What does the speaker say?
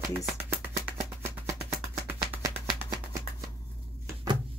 Please.